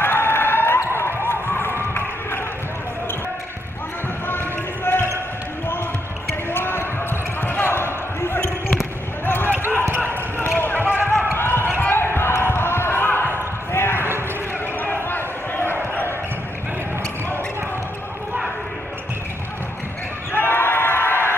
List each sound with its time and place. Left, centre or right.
0.0 s a sound: left
4.8 s basketball bounce: left
6.5 s basketball bounce: left
9.2 s basketball bounce: left
11.3 s basketball bounce: left
13.7 s basketball bounce: left
20.3 s crowd: left